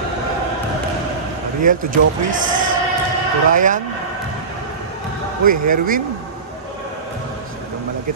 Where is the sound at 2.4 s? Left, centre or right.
Right.